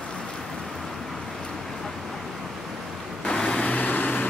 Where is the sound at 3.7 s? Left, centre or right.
Left.